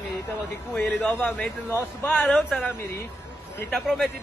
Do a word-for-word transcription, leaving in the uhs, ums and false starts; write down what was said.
Estamos aqui com ele novamente, no nosso Barão de Ceará Mirim. A gente tá prometido.